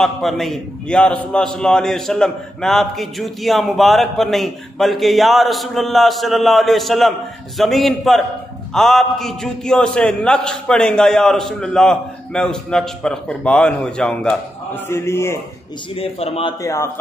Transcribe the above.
पर नहीं, या रसूलुल्लाह सल्लल्लाहु अलैहि वसल्लम मैं आपकी जूतियाँ मुबारक पर नहीं, बल्कि या रसूलुल्लाह सल्लल्लाहु अलैहि वसल्लम ज़मीन पर आपकी जूतियों से नक्श पड़ेगा, या रसूलुल्लाह मैं उस नक्श पर कुर्बान हो जाऊंगा। इसीलिए फरमाते आका।